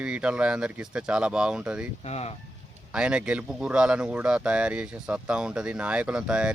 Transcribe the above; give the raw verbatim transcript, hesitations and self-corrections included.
ఈటల రాజేందర్కి ఇస్తే చాలా బాగుంటుంది. ఆయన గెలుపు గుర్రాలను కూడా తయారు చేసే సత్తా ఉంటుంది, నాయకులను తయారు.